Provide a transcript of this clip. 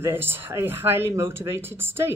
This, a highly motivated state.